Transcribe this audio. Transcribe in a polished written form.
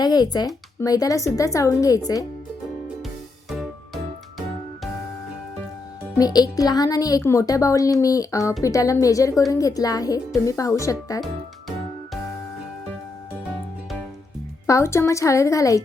घ्यायचा आहे, मैद्याला सुद्धा चाळून घ्यायचं आहे. मी एक लहान आणि एक मोठ्या बाउलने मी पिठाला मेजर करून घेतला आहे, तुम्ही पाहू शकता. पाव चमच हळद घालायची.